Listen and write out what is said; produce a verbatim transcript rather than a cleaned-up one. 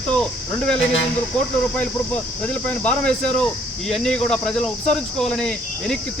రెండు వేల ఎనిమిది వందల కోట్ల రూపాయలు ప్రజలపైన భారం వేశారు. ఇవన్నీ కూడా ప్రజలు ఉపసంహరించుకోవాలని వెనక్కి.